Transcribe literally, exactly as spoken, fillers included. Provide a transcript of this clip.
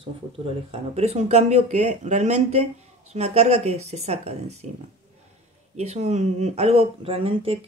Un futuro lejano, pero es un cambio que realmente es una carga que se saca de encima. Y es un, algo realmente.